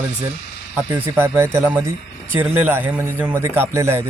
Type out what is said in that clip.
दिसेल हा PVC pipe आहे, त्याला मध्ये चिरलेला आहे, म्हणजे जे मध्ये कापलेला आहे.